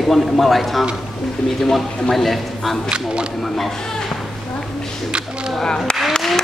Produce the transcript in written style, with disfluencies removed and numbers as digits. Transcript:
One in my right hand, the medium one in my left, and the small one in my mouth. Wow.